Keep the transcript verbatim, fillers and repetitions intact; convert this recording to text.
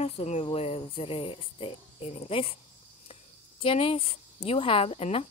So me voy a decir este en inglés. Tienes, you have enough.